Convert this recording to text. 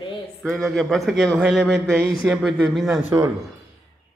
Pero lo que pasa es que los LGBTI siempre terminan solos.